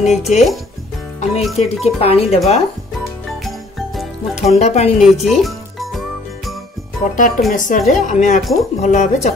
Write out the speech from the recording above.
ନେଇଛେ ଆମେ ଏଥିରେ ଟିକେ ପାଣି ଦେବା। ମୁଁ ଥଣ୍ଡା ପାଣି ନେଇଛି। ପଟାଟୋ ମେସରରେ ଆମେ ଆକୁ ଭଲ ଭାବେ।